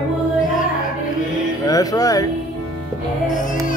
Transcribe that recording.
Would I be? That's right.